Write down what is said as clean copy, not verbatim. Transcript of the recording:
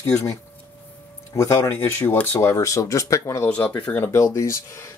Excuse me, without any issue whatsoever. So just pick one of those up if you're going to build these.